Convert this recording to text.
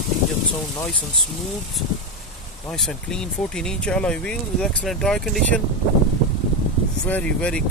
Engine sound nice and smooth, nice and clean. 14-inch alloy wheels with excellent tire condition. Very, very